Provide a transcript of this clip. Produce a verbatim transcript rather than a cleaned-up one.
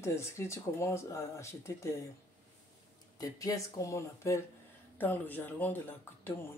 T'inscris, tu commences à acheter tes, tes pièces, comme on appelle dans le jargon de la crypto-monnaie.